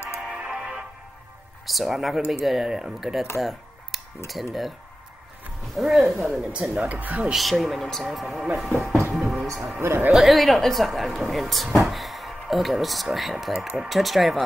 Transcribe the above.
So I'm not going to be good at it. I'm good at the Nintendo. I really love the Nintendo. I could probably show you my Nintendo if I know where my Nintendo is. Whatever. We don't. It's not that important. Okay, let's just go ahead and play it. Touch drive off.